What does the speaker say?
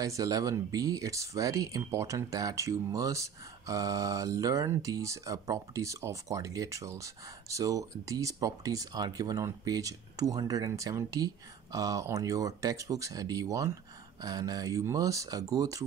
11b, it's very important that you must learn these properties of quadrilaterals. So these properties are given on page 270 on your textbooks D1, and you must go through.